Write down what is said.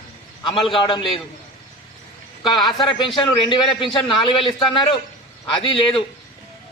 అమలు కావడం లేదు. ఒక ఆసరా పెన్షన్ 2000 పెన్షన్ 4000 ఇస్తున్నారు, అది లేదు.